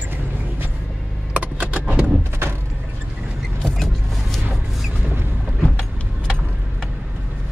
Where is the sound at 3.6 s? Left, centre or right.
Centre.